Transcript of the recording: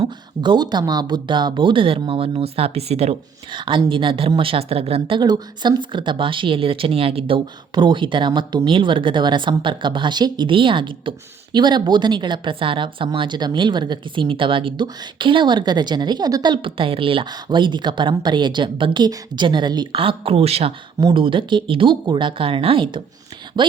ಗೌತಮ ಬುದ್ಧ ಬೌದ್ಧ ಧರ್ಮವನ್ನು ಸ್ಥಾಪಿಸಿದರು. ಅಂದಿನ ಧರ್ಮಶಾಸ್ತ್ರ ಗ್ರಂಥಗಳು ಸಂಸ್ಕೃತ ಭಾಷೆಯಲ್ಲಿ ರಚನೆಯಾಗಿದ್ದವು. ಪುರೋಹಿತರ ಮತ್ತು ಮೇಲ್ವರ್ಗದವರ ಸಂಪರ್ಕ ಭಾಷೆ ಇದೇ ಆಗಿತ್ತು. ಇವರ ಬೋಧನೆಗಳ ಪ್ರಸಾರ ಸಮಾಜದ ಮೇಲ್ವರ್ಗಕ್ಕೆ ಸೀಮಿತವಾಗಿದ್ದು, ಕೆಳವರ್ಗದ ಜನರಿಗೆ ಅದು ತಲುಪುತ್ತಾ ಇರಲಿಲ್ಲ. ವೈದಿಕ ಪರಂಪರೆಯ ಬಗ್ಗೆ ಜನರಲ್ಲಿ ಆಕ್ರೋಶ ಮೂಡುವುದಕ್ಕೆ ಇದೂ ಕೂಡ ಕಾರಣ ಆಯಿತು.